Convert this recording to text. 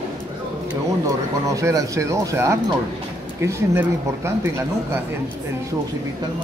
Segundo, reconocer al C12, a Arnold, que ese es un nervio importante en la nuca, el suboccipital.